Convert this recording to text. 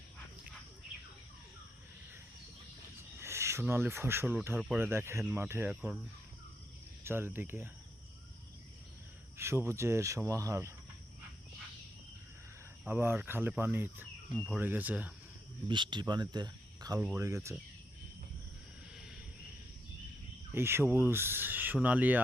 সোনালি ফসল ওঠার পরে দেখেন মাঠে এখন চারিদিকে সবুজের সমাহার। আবার খালে পানি ভরে গেছে, বৃষ্টির পানিতে খাল ভরে গেছে। এই সবুজ সোনালি।